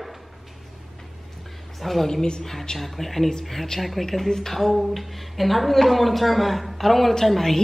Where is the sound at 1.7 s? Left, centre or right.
Centre.